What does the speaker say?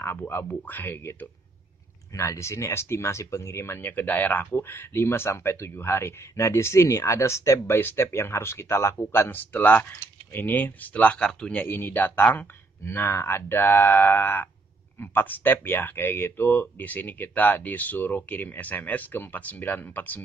Abu-abu kayak gitu. Nah, di sini estimasi pengirimannya ke daerahku 5 sampai 7 hari. Nah, di sini ada step by step yang harus kita lakukan setelah kartunya ini datang. Nah, ada 4 step ya kayak gitu. Di sini kita disuruh kirim SMS ke 4949.